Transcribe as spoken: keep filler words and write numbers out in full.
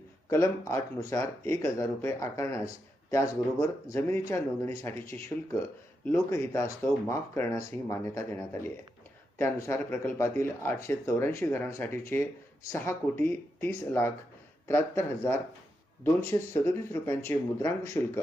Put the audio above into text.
कलम आठनुसार एक हजार रुपये आकारण्यास, त्याचबरोबर जमिनीच्या नोंदणीसाठीचे शुल्क लोकहितास्तव माफ करण्यासही मान्यता देण्यात आली आहे. त्यानुसार प्रकल्पातील आठशे चौऱ्याऐंशी घरांसाठीचे सहा कोटी तीस लाख त्र्याहत्तर हजार दोनशे सदतीस रुपयांचे मुद्रांक शुल्क.